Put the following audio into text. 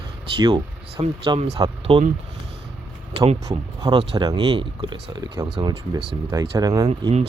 지오 3.4톤 정품 활어 차량이 이끌어서 이렇게 영상을 준비했습니다. 이 차량은